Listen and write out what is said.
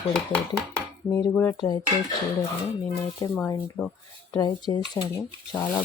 పొడితోటి. మీరు కూడా ట్రై చేసి చూడండి. నేనైతే మా ఇంట్లో ట్రై చేశాను, చాలా.